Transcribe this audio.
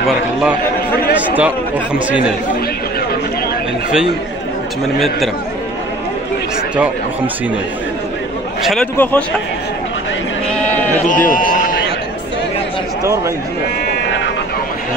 تبارك الله 56,000، 2800 درهم، 56,000. شحال هادوك اخو؟ شحال هادوك ديالك؟ 46.